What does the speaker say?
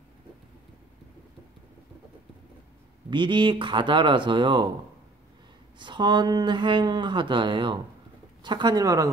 미리 가다라서요. 선행하다예요. 착한 일 말하는.